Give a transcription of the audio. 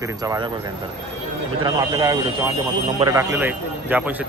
शेतकऱ्यांचा बाजार भरल्यानंतर. मित्रांनो, आपल्याला या व्हिडिओच्या माध्यमातून नंबर टाकलेला आहे, जे आपण.